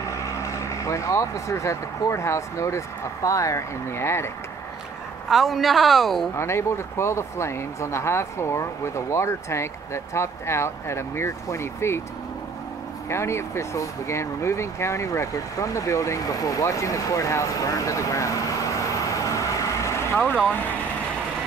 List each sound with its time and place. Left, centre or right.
0.4 s speech: left
5.3 s speech: centre
6.3 s speech: left
13.1 s speech: left
19.0 s vehicle: left